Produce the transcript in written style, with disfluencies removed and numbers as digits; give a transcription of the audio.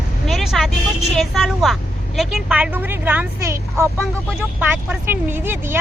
मेरी शादी को 6 साल हुआ, लेकिन पालडोंगरी ग्राम से अपंग को जो 5% निधि दिया।